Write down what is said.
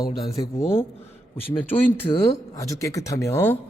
방울도 안 새고 보시면 조인트 아주 깨끗하며.